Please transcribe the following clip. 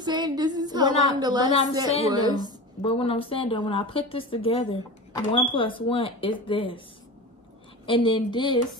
Saying this is how long the last set was. But when I'm saying though, when I put this together, 1 + 1 is this. And then this.